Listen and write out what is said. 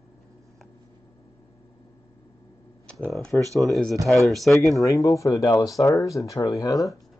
First one is a Tyler Seguin Rainbow for the Dallas Stars and Charlie Hanna.